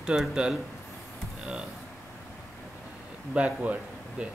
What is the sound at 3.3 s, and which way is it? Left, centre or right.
Speech, right.